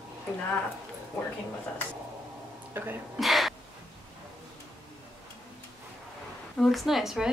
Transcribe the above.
Not working with us. Okay. It looks nice, right?